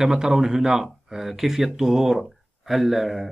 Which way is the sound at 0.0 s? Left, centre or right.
Centre.